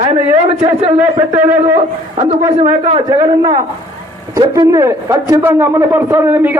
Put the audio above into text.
ఆయన ఏమి చేసేది పెట్టేలేదు. అందుకోసమే జగనన్న చెప్పింది ఖచ్చితంగా అమలు పరుస్తారని మీకు.